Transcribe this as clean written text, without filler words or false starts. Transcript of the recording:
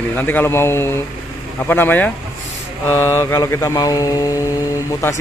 Nanti kalau mau apa namanya? Kalau kita mau mutasi.